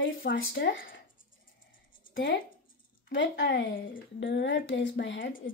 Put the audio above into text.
Very faster. Then when I do not place my hand, it